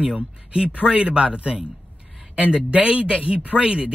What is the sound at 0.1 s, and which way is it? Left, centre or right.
Speech, right.